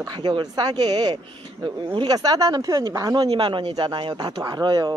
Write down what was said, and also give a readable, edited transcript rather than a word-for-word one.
가격을 싸게, 우리가 싸다는 표현이 10,000원, 20,000원이잖아요. 나도 알아요.